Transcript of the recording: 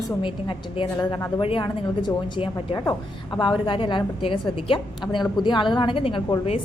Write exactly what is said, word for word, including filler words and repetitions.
Zoom meeting attend ചെയ്യുക എന്നുള്ളത്. കാരണം അതുവഴിയാണ് നിങ്ങൾക്ക് ജോയിൻ ചെയ്യാൻ പറ്റുക കേട്ടോ. അപ്പോൾ ആ ഒരു കാര്യം എല്ലാവരും പ്രത്യേകം ശ്രദ്ധിക്കുക. അപ്പോൾ നിങ്ങൾ പുതിയ ആളുകളാണെങ്കിൽ നിങ്ങൾക്ക് ഓൾവേസ്.